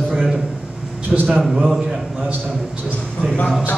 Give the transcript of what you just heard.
I forgot to twist on the oil cap last time, I just take it off.